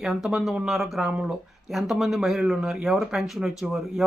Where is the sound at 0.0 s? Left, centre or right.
Centre.